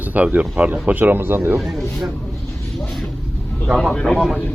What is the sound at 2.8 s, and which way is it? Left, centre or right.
Vehicle, centre.